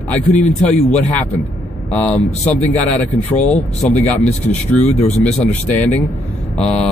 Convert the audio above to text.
I couldn't even tell you what happened. Something got out of control. Something got misconstrued. There was a misunderstanding.